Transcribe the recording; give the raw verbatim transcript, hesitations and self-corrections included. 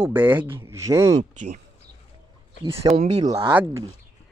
Berg. Gente, isso é um milagre.